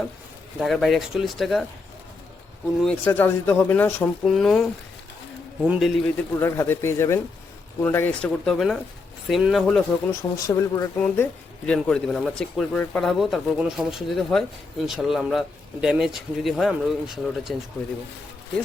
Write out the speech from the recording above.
ঢাকার বাইরে 140 টাকা। কোনো এক্সট্রা চার্জ দিতে হবে না, সম্পূর্ণ হোম ডেলিভারিতে প্রোডাক্ট হাতে পেয়ে যাবেন, কোনো টাকা এক্সট্রা করতে হবে না। সেম না হলে অথবা কোনো সমস্যা হলে প্রোডাক্টের মধ্যে রিটার্ন করে দেবেন। আমরা চেক করে প্রোডাক্ট পাঠাবো, তারপর কোনো সমস্যা যদি হয় ইনশাল্লাহ আমরা ড্যামেজ যদি হয় আমরা ইনশাল্লাহ ওটা চেঞ্জ করে দেবো, ঠিক আছে।